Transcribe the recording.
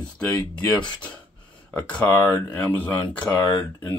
Day gift, a card, Amazon card in